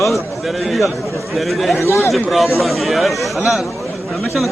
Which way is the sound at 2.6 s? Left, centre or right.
Centre.